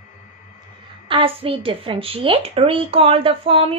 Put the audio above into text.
As we differentiate, recall the formula.